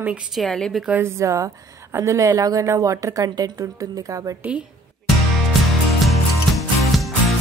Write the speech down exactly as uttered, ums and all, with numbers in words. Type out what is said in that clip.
Mix చేయాలి, because అందులో ఎలాగైనా వాటర్ కంటెంట్ ఉంటుంది కాబట్టి.